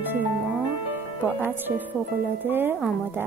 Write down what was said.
ما با عطر فوق‌العاده آماده.